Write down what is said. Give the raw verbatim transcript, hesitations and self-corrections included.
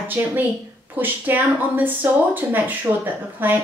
Gently push down on the soil to make sure that the plant